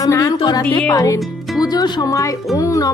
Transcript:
স্নান করাতে পারেন। পুজোর সময় ওম।